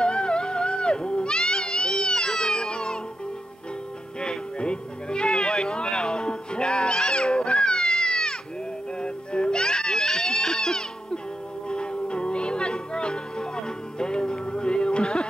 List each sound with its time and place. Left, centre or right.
0.0 s a sound: left
4.2 s cat: left
8.9 s music: left